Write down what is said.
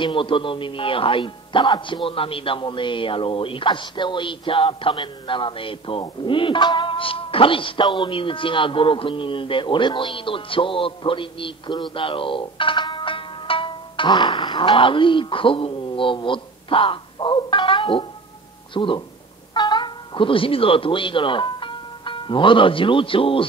元の耳へ入ったら血も涙もねえやろう。生かしておいちゃためにならねえと、しっかりしたお身内が5、6人で俺の命を取りに来るだろう。ああ、悪い子分を持った。お、そうだ。今年水は遠いからまだ次郎長。